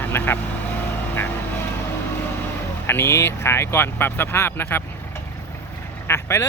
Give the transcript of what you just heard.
นะครับ อันนี้ขายก่อนปรับสภาพนะครับ อ่ะไปเลย